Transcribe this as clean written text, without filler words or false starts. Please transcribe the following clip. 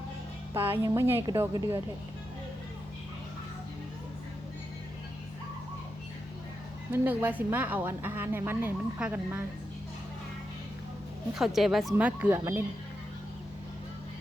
ปลายังมาใหญ่กระดอกกระเดือแท้ มันนึกว่าสิมาเอาอันอาหารให้มันเนี่ยมันพากันมา มันเข้าใจว่าสิมาเกลือมันนี่